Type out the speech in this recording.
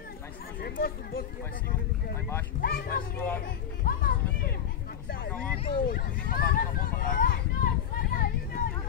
Lá em cima, lá em cima, lá embaixo, lá em cima, lá. Em cima, Felipe. Em cima, Cauã. Pra baixo, na ponta, ataque.